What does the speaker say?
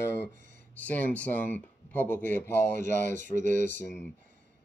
Samsung publicly apologized for this and